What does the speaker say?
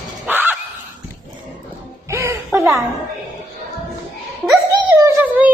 Богдан. Да скільки ми вже.